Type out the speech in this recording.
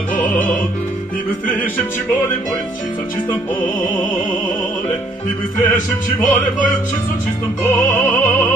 И быстрее шепчи море, поезд мчится в чистом поле. И быстрее шепчи море, поезд мчится в чистом поле.